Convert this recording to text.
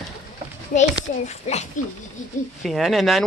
Nice and fluffy. And then